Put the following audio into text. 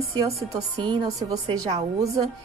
Se ocitocina ou se você já usa.